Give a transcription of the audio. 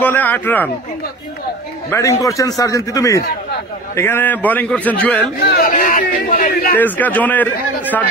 বলে 8 run. Batting করছেন sergeant Titumir, এখানে বোলিং করছেন জুয়েল। তেজগাঁ জোনের।